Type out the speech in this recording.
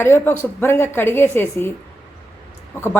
కరివేపాకు శుభ్రంగా కడిగేసేసి ఒక